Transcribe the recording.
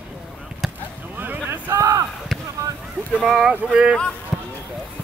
Gut gemacht, Tobi.